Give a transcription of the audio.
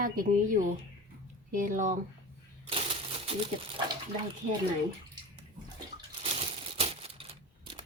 ากอย่างนี้อยู่ โอเคลอง นี่จะได้แค่ไหน